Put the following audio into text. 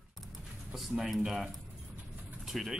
Let's name that 2D.